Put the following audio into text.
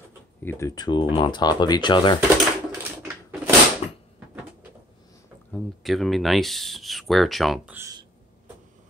You can do two of them on top of each other. And giving me nice square chunks.